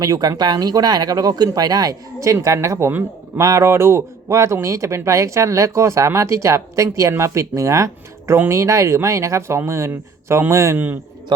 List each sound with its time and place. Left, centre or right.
0.0 s speech: right
11.3 s a man's voice: right